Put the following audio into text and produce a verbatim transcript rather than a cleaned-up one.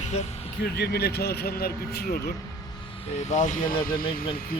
iki yüz yirmi ile çalışanlar güçsüz olur. Ee, bazı yerlerde mecburen iki yüz.